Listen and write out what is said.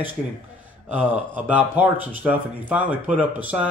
Asking him about parts and stuff, and he finally put up a sign.